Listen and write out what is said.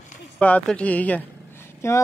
बात तो ठीक है। क्यों?